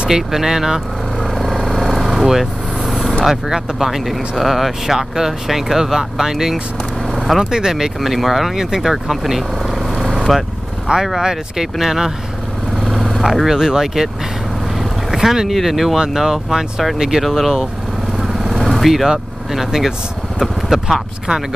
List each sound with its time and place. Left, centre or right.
0.1 s speech: centre
1.2 s vehicle: centre
2.0 s vehicle: centre
3.3 s speech: centre
7.1 s vehicle: centre
7.7 s speech: centre
8.8 s vehicle: centre
10.9 s speech: right
17.2 s speech: centre
18.2 s vehicle: centre
19.5 s speech: centre